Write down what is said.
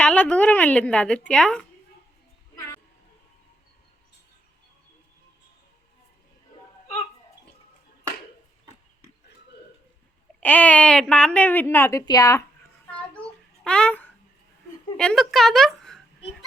చాలా దూరం వెళ్ళింది ఆదిత్య. ఏ నాన్నే విన్నా ఆదిత్య. ఎందుకు కాదు?